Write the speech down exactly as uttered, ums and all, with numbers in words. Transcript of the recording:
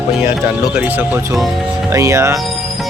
અહીંયા ચાંદલો કરી શકો છો. અહીંયા.